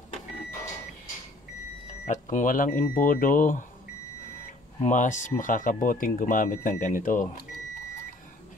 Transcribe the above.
At kung walang imbudo, mas makakabuting gumamit ng ganito.